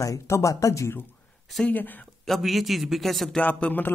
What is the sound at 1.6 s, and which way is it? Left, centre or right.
Speech, left.